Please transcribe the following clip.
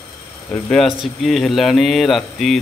ଏବେ ଆସିକି ହେଲାଣି ରାତି।